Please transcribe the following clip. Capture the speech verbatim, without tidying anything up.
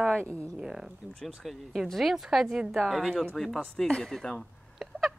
и, И в джим сходить. И в джим сходить, да. и Я видел твои посты, где ты там.